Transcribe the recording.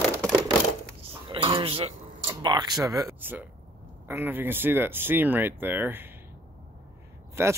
So here's a box of it. So I don't know if you can see that seam right there. That's